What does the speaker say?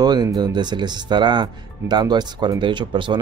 En donde se les estará dando a estas 48 personas.